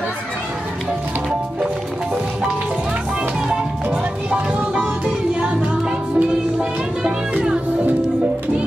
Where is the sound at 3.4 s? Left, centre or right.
Centre.